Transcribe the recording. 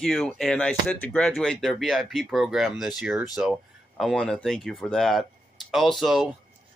You, and I set to graduate their VIP program this year, so I want to thank you for that. Also,